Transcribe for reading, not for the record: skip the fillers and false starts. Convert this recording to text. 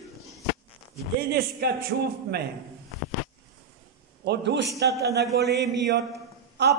И денеска чувме од устата на големиот